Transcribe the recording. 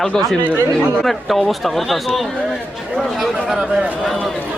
কালকেও সেম একটা অবস্থা করতেছে।